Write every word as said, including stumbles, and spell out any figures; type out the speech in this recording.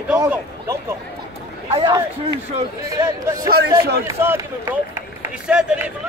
Don't go, don't go. He I have to, son. He said, but Sorry, son. This argument, bro. He said that if